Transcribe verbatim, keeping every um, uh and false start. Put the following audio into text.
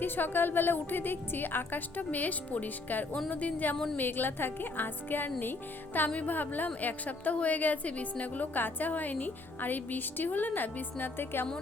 সকালবেলা উঠে দেখছি আকাশটা বেশ পরিষ্কার, অন্যদিন যেমন মেঘলা থাকে আজকে আর নেই। তা আমি ভাবলাম এক সপ্তাহ হয়ে গেছে বিছনাগুলো কাঁচা হয়নি, আর এই বৃষ্টি হলে না বিছনাতে কেমন।